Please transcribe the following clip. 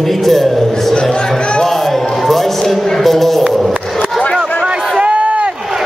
Benitez, and from Clyde, Bryson Belor. Go, Bryson!